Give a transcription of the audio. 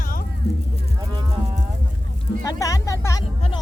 สวัสดีครับ ปันปันปันปันขน